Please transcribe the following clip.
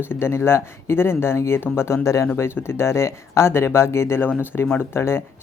ಸಿದ್ಧನಿಲ್ಲ. ಇದರಿಂದಾಗಿಯೇ ತುಂಬ ತೊಂದರೆ ಅನುಭವಿಸುತ್ತಿದ್ದಾರೆ. ಆದರೆ ಭಾಗ್ಯ ಇದೆಲ್ಲವನ್ನು ಸರಿ ಮಾಡುತ್ತಾಳೆ.